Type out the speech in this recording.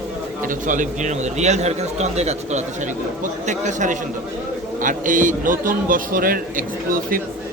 এটা হচ্ছে অলিভ গ্রিনের মধ্যে রিয়েল ঝাড়খান্ড স্টোন দিয়ে কাজ করা আছে শাড়িগুলো, প্রত্যেকটা শাড়ি সুন্দর। আর এই নতুন বছরের এক্সক্লুসিভ।